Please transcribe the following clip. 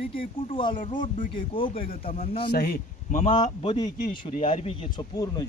کی کٹوالا روڈ ڈوکے کو گئے تمنا۔ صحیح۔ مما بدی کی شری عربی کی څپور۔